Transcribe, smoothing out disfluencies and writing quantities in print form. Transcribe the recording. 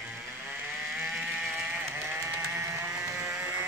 (no speech)